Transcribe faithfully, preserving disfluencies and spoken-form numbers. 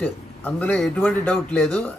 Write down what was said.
అందులో ఎటువంటి డౌట్ లేదు.